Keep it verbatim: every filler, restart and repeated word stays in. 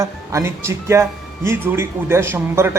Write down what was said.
आणि चिक्या ही जोडी उद्या शंभर.